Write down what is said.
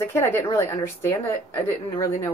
As a kid, I didn't really understand it. I didn't really know